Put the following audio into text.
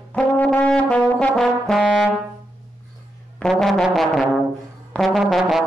(no speech)